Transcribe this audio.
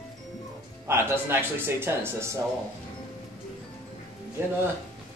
Ah, it doesn't actually say 10, it says sell all. Dinner.